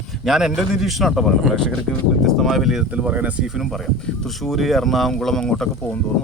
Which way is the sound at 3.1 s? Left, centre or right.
Right.